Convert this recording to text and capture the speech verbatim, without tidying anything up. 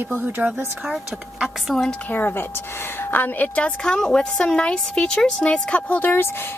People who drove this car took excellent care of it. Um, it does come with some nice features, nice cup holders.